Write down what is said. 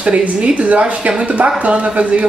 3 litros, eu acho que é muito bacana fazer.